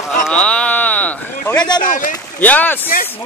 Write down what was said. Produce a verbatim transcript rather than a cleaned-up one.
हाँ। हो गया चालू? यस।